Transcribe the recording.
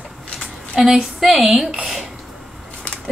And I think